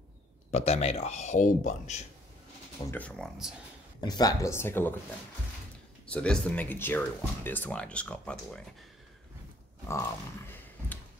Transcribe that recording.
But they made a whole bunch of different ones. In fact, let's take a look at them. So there's the Megajerry one. There's the one I just got, by the way.